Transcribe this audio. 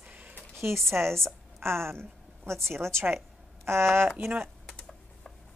He says, let's see, let's write, you know what?